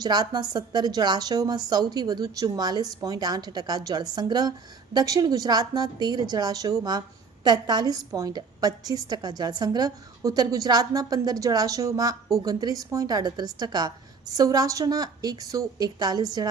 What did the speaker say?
ગુજરાતના 17 જળાશયોમાં સૌથી વધુ 44.8% જળસંગ્રહ, દક્ષિણ ગુજરાતના 13 જળાશયોમાં 43.25% જળસંગ્રહ, ઉત્તર ગુજરાતના 15 જળાશયોમાં 29.38%, સૌરાષ્ટ્રના 141.